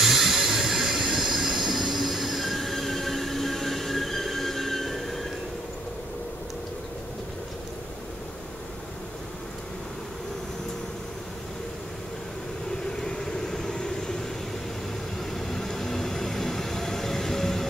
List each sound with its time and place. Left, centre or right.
0.0 s train: centre
12.9 s vehicle: centre
15.3 s vehicle: centre